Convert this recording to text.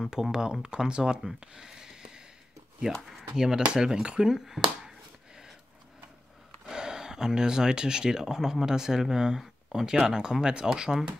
Pumba und Konsorten. Ja, hier haben wir dasselbe in grün. An der Seite steht auch nochmal dasselbe. Und ja, dann kommen wir jetzt auch schon.